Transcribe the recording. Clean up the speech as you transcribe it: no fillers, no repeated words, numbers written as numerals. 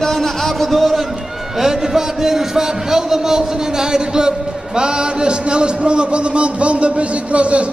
Naar Apeldoorn, de Vaart Dedemsvaart, Geldermalsen en de Heideclub. Maar de snelle sprongen van de man van de Bussie Crossers.